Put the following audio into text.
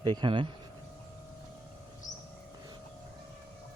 এইখানে।